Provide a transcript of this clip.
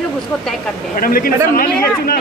लोग उसको तय करते हैं। मैडम लेकिन सवाल ये चुनाव।